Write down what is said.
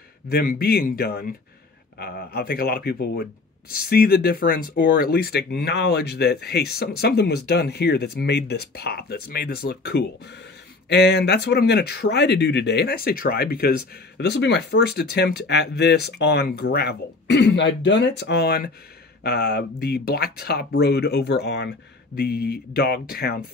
them being done, I think a lot of people would see the difference, or at least acknowledge that, hey, something was done here that's made this pop, that's made this look cool. And that's what I'm going to try to do today. And I say try because this will be my first attempt at this on gravel. I've done it on the blacktop road over on the Dogtown.